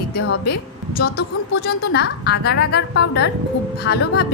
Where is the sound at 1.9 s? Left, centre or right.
Left.